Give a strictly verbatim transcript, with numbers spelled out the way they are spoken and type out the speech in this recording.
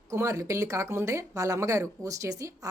కుమారులు పెళ్లి కాకముందే వాళ్ళ అమ్మగారు ఊసు చేసి.